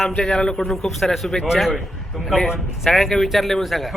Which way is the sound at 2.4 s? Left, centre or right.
Centre.